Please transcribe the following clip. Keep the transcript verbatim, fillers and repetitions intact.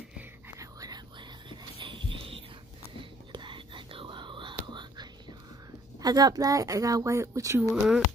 I got what I what I I got black, I got white, what you want?